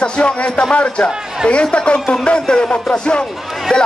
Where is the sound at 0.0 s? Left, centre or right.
Left.